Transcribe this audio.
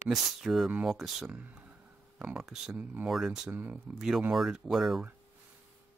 Mr. Mortensen. Not Mortensen, Mortensen, Viggo Mortensen, whatever.